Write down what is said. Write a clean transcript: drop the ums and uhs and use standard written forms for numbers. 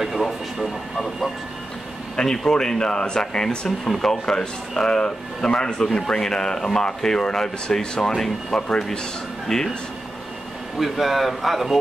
Bigger offers from other clubs. And you've brought in Zac Anderson from the Gold Coast. The Mariners looking to bring in a marquee or an overseas signing like previous years? We've at the moment.